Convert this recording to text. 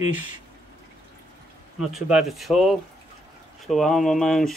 Not too bad at all. So Armorman's